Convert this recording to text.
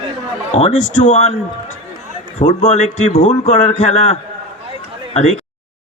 1:1। Football একটি ভুল করার খেলা। আর।